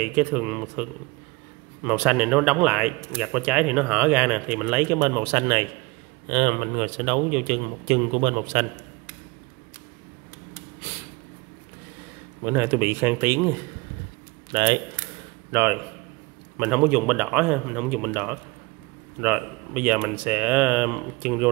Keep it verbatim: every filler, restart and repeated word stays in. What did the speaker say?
Cái thường thường màu xanh này nó đóng lại, gạt qua trái thì nó hở ra nè, thì mình lấy cái bên màu xanh này, à, mình người sẽ đấu vô chân một chân của bên màu xanh. Bữa nay tôi bị khan tiếng đấy. Rồi mình không có dùng bên đỏ ha, mình không dùng bên đỏ. Rồi bây giờ mình sẽ chân vô.